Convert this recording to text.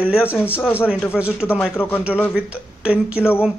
LDR sensors are interfaced to the microcontroller with 10 kOhm